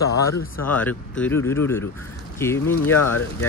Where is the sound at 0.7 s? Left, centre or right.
Centre.